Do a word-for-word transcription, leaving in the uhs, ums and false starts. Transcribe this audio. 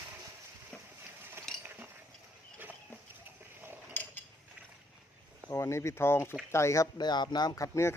ตอนนี้พี่ทองสุขใจครับได้อาบน้ำขัดเนื้อ